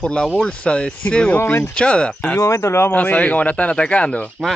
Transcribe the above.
Por la bolsa de cebo pinchada. En qué momento lo vamos a ver. No sabés cómo la están atacando.